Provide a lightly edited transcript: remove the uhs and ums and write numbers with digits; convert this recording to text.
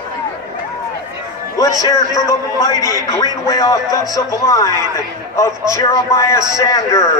Let's hear it for the mighty Greenway offensive line of Jeremiah Sanders.